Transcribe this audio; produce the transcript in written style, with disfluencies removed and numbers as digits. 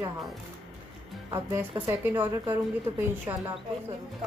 रहा। अब मैं इसका सेकंड ऑर्डर करूँगी तो फिर इंशाल्लाह आपको ज़रूर।